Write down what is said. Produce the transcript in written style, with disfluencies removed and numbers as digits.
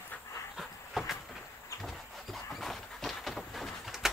(no speech)